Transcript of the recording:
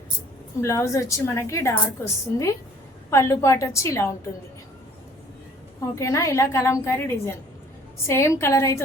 Blouse వచ్చి మనకి dark వస్తుంది. పళ్ళు పాటు వచ్చి ఇలా ఉంటుంది. ఓకేనా? ఇలా కలంకారీ design, same colour అయితే.